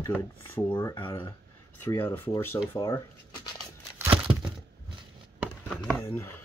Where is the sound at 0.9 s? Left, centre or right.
Centre.